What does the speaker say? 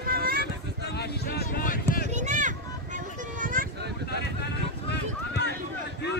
Așa,